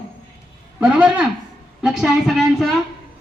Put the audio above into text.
बरोबर ना? लक्ष आहे सगळ्यांचं?